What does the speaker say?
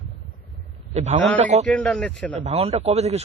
এই ভাঙনটা টেন্ডার নিচ্ছে না। ভাঙনটা কবে থেকে?